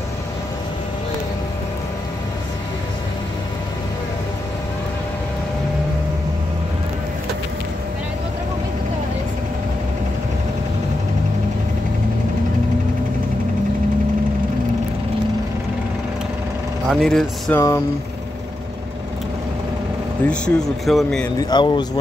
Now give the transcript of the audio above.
I needed some. These shoes were killing me, and I was